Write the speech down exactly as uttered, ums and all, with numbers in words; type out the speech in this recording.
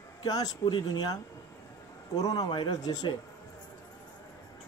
कि आज पूरी दुनिया कोरोना वायरस जैसे।